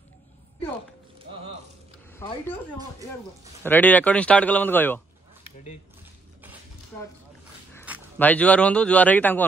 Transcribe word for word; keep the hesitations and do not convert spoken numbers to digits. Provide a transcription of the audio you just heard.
Ready, recording start କଲେ ମତେ କହିବ। ଭାଇ ଜୁହାର ହୁଅନ୍ତୁ, ଜୁହାର ହେଇକି ତାଙ୍କୁ।